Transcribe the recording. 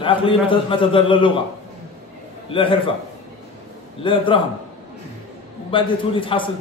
العقلية ما تهدر لا لغة لا حرفه لا دراهم، ومن بعد تولي تحصل.